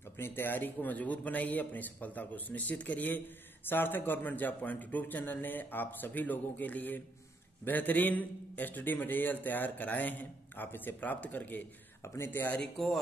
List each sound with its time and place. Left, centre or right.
0.2 s a man's voice: left
12.0 s speech: left
12.3 s a man's voice: left
12.7 s speech: centre